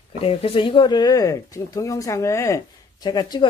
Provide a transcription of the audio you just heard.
그래요. 그래서 이거를 지금 동영상을 제가 찍어.